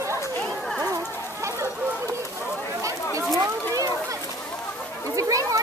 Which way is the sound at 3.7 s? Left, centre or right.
Right.